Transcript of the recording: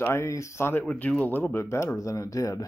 I thought it would do a little bit better than it did.